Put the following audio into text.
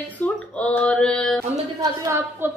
एक सूट। और अब मैं दिखाती हूँ आपको।